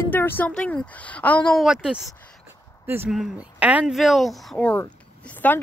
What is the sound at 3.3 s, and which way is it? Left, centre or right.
Speech, centre.